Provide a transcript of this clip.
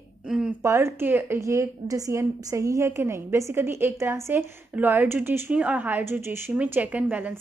पर कि ये डिसीजन सही है कि नहीं। बेसिकली एक तरह से लोअर जुडिशरी और हायर जुडिशरी में check and balance.